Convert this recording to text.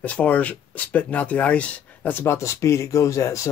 As far as spitting out the ice, that's about the speed it goes at.